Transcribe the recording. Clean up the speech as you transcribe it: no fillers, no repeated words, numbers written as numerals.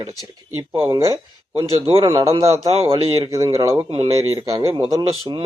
கிடச்சிருக்கு. இப்போ அவங்க கொஞ்சம் தூரம் நடந்தால் தான் வலி இருக்குதுங்கிற அளவுக்கு முன்னேறி இருக்காங்க. முதல்ல சும்மா.